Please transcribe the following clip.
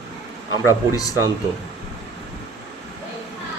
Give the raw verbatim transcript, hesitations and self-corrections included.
আমরা পরিশ্রান্ত।